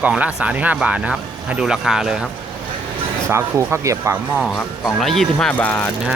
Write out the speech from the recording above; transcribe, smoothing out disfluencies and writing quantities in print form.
กล่องละ35 บาทนะครับ ให้ดูราคาเลยครับ สาคูข้าวเกรียบปากหม้อครับกล่องละ25 บาทนะฮะ